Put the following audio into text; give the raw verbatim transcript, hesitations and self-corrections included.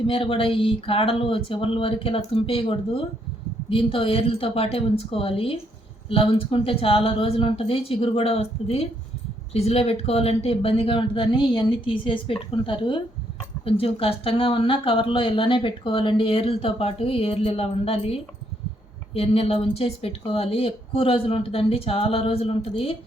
కొత్తిమీర కూడా ఈ కాడలు చివర్ల వరకు ఇలా తుంపేయకూడదు. దీంతో ఏర్లతో పాటే ఉంచుకోవాలి. ఇలా ఉంచుకుంటే చాలా రోజులు ఉంటుంది, చిగురు కూడా వస్తుంది. ఫ్రిడ్జ్లో పెట్టుకోవాలంటే ఇబ్బందిగా ఉంటుందని ఇవన్నీ తీసేసి పెట్టుకుంటారు. కొంచెం కష్టంగా ఉన్న కవర్లో ఇలానే పెట్టుకోవాలండి, ఏర్లతో పాటు. ఏర్లు ఇలా ఉండాలి, ఇవన్నీ ఇలా ఉంచేసి పెట్టుకోవాలి. ఎక్కువ రోజులు ఉంటుందండి, చాలా రోజులు ఉంటుంది.